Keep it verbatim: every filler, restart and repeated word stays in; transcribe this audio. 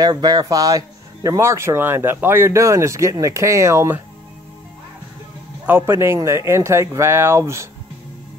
Verify your marks are lined up. All you're doing is getting the cam, opening the intake valves.